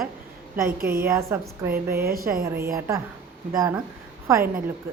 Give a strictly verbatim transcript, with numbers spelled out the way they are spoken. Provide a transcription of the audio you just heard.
Like ചെയ്യുക, subscribe ചെയ്യുക, share ചെയ്യുക കേട്ടോ. ഇതാണ് ഫൈനൽ ലുക്ക്.